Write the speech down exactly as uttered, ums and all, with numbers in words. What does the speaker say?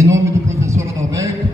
Em nome do professor Adalberto.